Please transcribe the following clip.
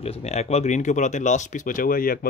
ले सकते हैं। एक्वा ग्रीन के ऊपर आते हैं, लास्ट पीस बचा हुआ है ये एक्वा।